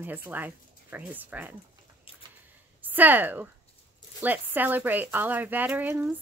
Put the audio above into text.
His life for his friend. So let's celebrate all our veterans.